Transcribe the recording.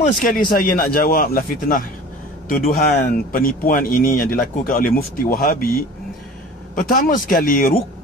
Sekali saya nak jawablah fitnah tuduhan penipuan ini yang dilakukan oleh Mufti Wahabi. Pertama sekali,